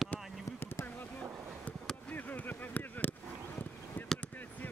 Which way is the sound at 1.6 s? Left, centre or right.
Centre.